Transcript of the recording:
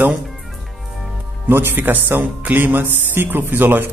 Notificação, clima, ciclo fisiológico.